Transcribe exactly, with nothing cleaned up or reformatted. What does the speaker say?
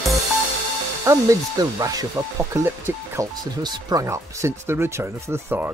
Amidst the rash of apocalyptic cults that have sprung up since the return of the Tharg.